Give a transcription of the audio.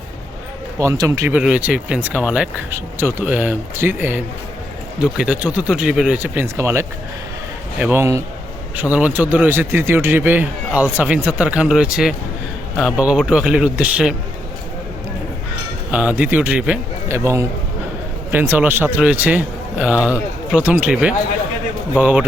পঞ্চম ট্রিপে রয়েছে প্রিন্স কামাল 1, দুঃখিত, চতুর্থ ট্রিপে রয়েছে প্রিন্স কামাল 1 এবং সুন্দরবন 14 রয়েছে তৃতীয় ট্রিপে। আল সাফিন সাত্তার খান রয়েছে বগাপটুয়াখালীর উদ্দেশ্যে দ্বিতীয় ট্রিপে এবং প্রিন্স আওলাদ 7 রয়েছে প্রথম ট্রিপে বগাবটুয়া।